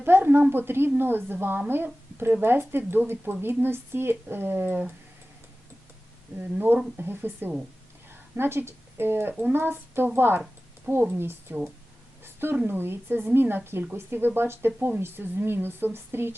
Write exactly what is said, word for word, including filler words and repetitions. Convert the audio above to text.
Тепер нам потрібно з вами привести до відповідності е, норм Г Ф С У. Значить, е, у нас товар повністю сторнується, зміна кількості, ви бачите, повністю з мінусом.